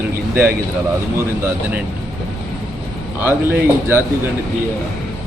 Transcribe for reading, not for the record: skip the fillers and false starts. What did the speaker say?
ಹಿಂದೆ ಆಗಿದ್ರಲ್ಲ 13ರಿಂದ 18, ಆಗಲೇ ಈ ಜಾತಿ ಗಣತಿಯ.